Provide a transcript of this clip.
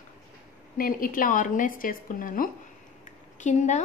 నేను ఇట్లా ఆర్గనైజ్ చేసుకున్నాను. కింద.